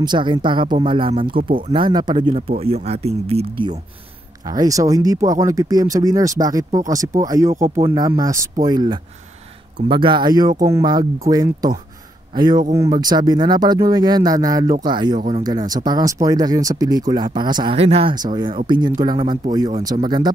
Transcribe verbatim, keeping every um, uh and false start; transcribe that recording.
Sa akin para po malaman ko po na napanood nyo na po yung ating video. Okay, so hindi po ako nagpi-P M sa winners. Bakit po? Kasi po ayoko po na ma-spoil. Kumbaga ayokong magkwento. Ayokong magsabi na napanood mo na ganyan, nanalo ka. Ayoko nang ganun. So parang spoiler yun sa pelikula para sa akin ha. So yan, opinion ko lang naman po yun. So maganda.